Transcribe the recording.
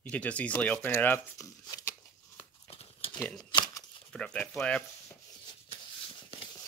You can just easily open it up. You can open up that flap.